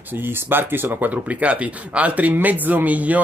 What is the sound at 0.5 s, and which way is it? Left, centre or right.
Speech, right.